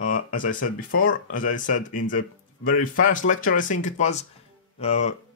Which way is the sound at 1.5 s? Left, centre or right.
Left.